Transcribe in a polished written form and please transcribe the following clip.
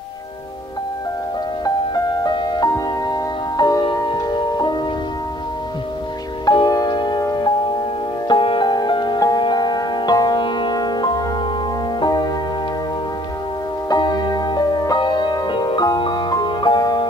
(no speech)